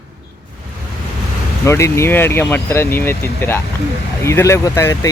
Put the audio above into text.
ನೋಡಿ, ನೀವೇ ಅಡುಗೆ ಮಾಡ್ತೀರಾ, ನೀವೇ ತಿಂತೀರಾ, ಇದರಲ್ಲೇ ಗೊತ್ತಾಗುತ್ತೆ.